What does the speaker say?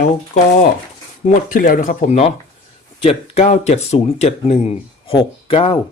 แล้วก็ งวดที่แล้วนะครับผมเนาะ79707169